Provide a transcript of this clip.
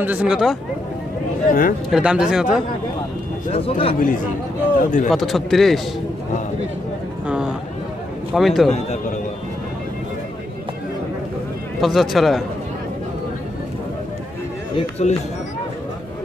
চাইছেন কত? হ্যাঁ, এর দাম চাইছেন কত? কত? 36। হ্যাঁ, কমই তো। কত যাচ্ছে ওরা? 41।